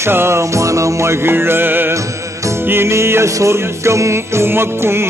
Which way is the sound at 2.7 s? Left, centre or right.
Right.